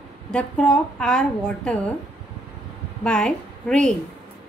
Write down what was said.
The crop are watered by rain.